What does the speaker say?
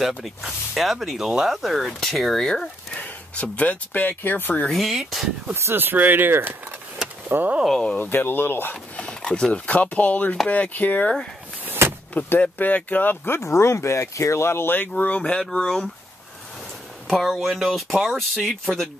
Ebony leather interior. Some vents back here for your heat. What's this right here? Oh, got a little, with the cup holders back here. Put that back up. Good room back here. A lot of leg room, head room. Power windows, power seat for the